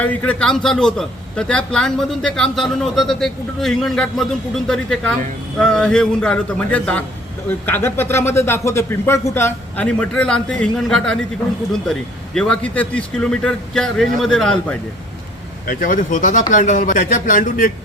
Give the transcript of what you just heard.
इकडे काम चालू होतं, तर त्या प्लांटमधून ते काम चालू नव्हतं, तर ते कुठून हिंगणघाटमधून कुठून तरी ते काम हे होऊन राहिलं होतं. म्हणजे कागदपत्रामध्ये दाखवते पिंपळखुटा आणि मटेरियल आणते हिंगणघाट आणि तिकडून कुठून तरी, जेव्हा की ते 30 किलोमीटरच्या रेंजमध्ये राहायला पाहिजे. याच्यामध्ये स्वतःचा प्लांट असायला पाहिजे. त्याच्या प्लांटून एक.